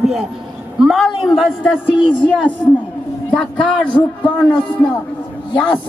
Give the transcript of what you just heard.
Molim vas da se izjasne, da kažu ponosno, ja